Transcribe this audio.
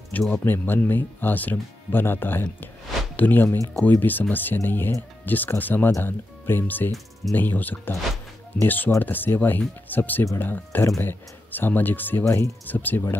जो अपने मन में आश्रम बनाता है। दुनिया में कोई भी समस्या नहीं है जिसका समाधान प्रेम से नहीं हो सकता। निस्वार्थ सेवा ही सबसे बड़ा धर्म है। सामाजिक सेवा ही सबसे बड़ा।